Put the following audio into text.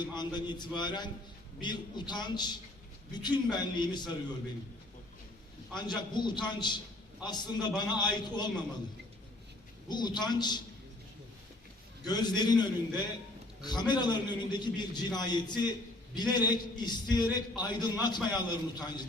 Andan itibaren bir utanç bütün benliğimi sarıyor benim. Ancak bu utanç aslında bana ait olmamalı. Bu utanç gözlerin önünde, kameraların önündeki bir cinayeti bilerek, isteyerek aydınlatmayanların utancı.